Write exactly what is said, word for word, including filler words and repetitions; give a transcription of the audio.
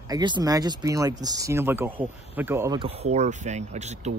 I just imagine just being like the scene of like a whole, like a, like a horror thing, like just like the.